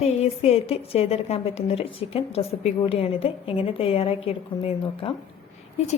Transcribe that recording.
Easy ആയിട്ട് ചെയ്തെടുക്കാൻ പറ്റുന്നൊരു ചിക്കൻ റെസിപ്പി കൂടിയാണിത്. എങ്ങനെ തയ്യാറാക്കിയെടുക്കുന്നതെന്ന് നോക്കാം. ഈ